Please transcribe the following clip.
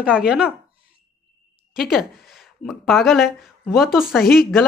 आ गया ना, ठीक है, पागल है वह तो सही गलत।